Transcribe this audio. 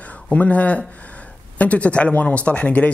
ومنها أنتم تتعلمون المصطلح الإنجليزي.